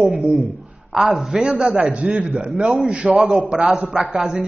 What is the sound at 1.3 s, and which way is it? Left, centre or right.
A man's voice, right.